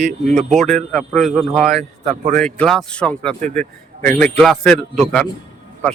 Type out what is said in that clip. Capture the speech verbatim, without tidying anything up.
বোর্ডের প্রয়োজন হয়, তারপরে গ্লাস সংক্রান্ত, যে এখানে গ্লাসের দোকান।